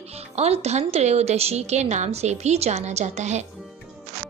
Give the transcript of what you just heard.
और धन त्रयोदशी के नाम से भी जाना जाता है।